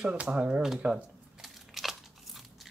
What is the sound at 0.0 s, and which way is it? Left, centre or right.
Speech, centre.